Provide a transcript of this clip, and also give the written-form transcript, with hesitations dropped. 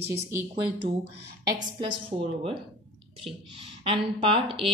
Which is equal to x plus 4 over 3. And part A.